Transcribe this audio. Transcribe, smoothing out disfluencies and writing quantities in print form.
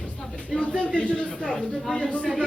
І Луценко ще розказує, де поїхав.